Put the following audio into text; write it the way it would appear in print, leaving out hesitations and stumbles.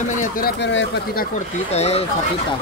Miniatura, pero es patita cortita, es sapita.